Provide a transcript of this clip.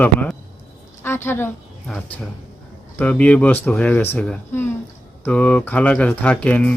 আপনার? 18। আচ্ছা, তো বিয়ের বয়স তো হয়ে গেছে গা। তো খালার কাছে থাকেন,